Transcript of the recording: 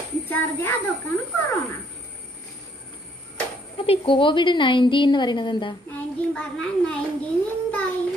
ഛർദി, അതൊക്കെയാണ് കൊറോണ. അപ്പൊ ഈ കോവിഡ്-19 എന്ന് പറയുന്നത് എന്താ? 19 പറഞ്ഞാൽ 19 ഉണ്ടായി.